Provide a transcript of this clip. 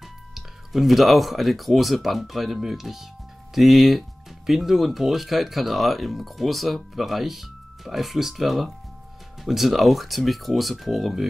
Und wieder auch eine große Bandbreite möglich. Die Bindung und Porigkeit kann auch im großen Bereich beeinflusst werden und sind auch ziemlich große Poren möglich.